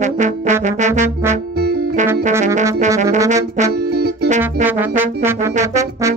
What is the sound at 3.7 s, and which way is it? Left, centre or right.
Music, right.